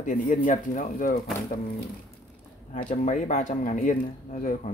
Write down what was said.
Tiền yên Nhật thì nó cũng rơi khoảng tầm 200 mấy 300 ngàn yên, nó rơi khoảng.